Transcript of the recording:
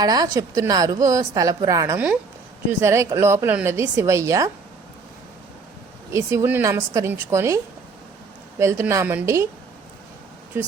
ఆడ చెప్తున్నారు స్థల పురాణము. చూసారా, లోపల ఉన్నది శివయ్య. ఈ శివుణ్ణి నమస్కరించుకొని వెళ్తున్నామండి.